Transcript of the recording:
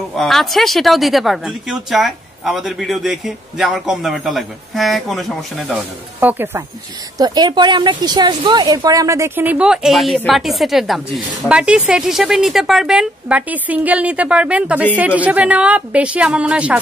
আছে সেটাও দিতে পারবেন। যদি কেউ চায় আমাদের ভিডিও দেখে যে আমার কম দামেরটা লাগবে, হ্যাঁ কোনো সমস্যা নেই, দেওয়া যাবে। Okay fine. তো এরপরে আমরা কিসে আসবো? এরপরে আমরা দেখে নিব এই বাটি সেটের দাম। বাটি সেট হিসেবে নিতে পারবেন, বাটি সিঙ্গেল নিতে পারবেন, তবে সেট হিসেবে নেওয়া বেশি আমার মনে হয়।